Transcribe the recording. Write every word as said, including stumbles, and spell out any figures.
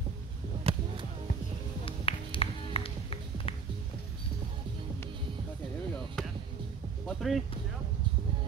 Okay, here we go. One three. Yep.